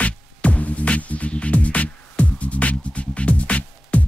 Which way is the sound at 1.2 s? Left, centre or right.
Left.